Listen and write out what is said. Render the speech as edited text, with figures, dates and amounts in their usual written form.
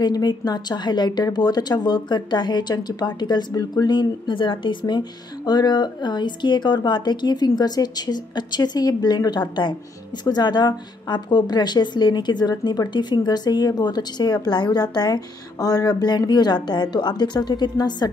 Range में इतना अच्छा हाइलाइटर बहुत अच्छा वर्क करता है, चंकी पार्टिकल्स बिल्कुल नहीं नज़र आते इसमें। और इसकी एक और बात है कि ये फिंगर से अच्छे अच्छे से ये ब्लेंड हो जाता है। इसको ज़्यादा आपको ब्रशेस लेने की ज़रूरत नहीं पड़ती, फिंगर से ये बहुत अच्छे से अप्लाई हो जाता है और ब्लेंड भी हो जाता है। तो आप देख सकते हो कि इतना।